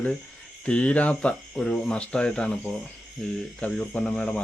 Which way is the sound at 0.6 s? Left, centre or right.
Centre.